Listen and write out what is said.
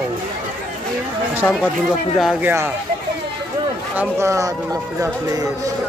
Assam का दुर्गा पूजा आ गया, असम का दुर्गा पूजा प्लेस।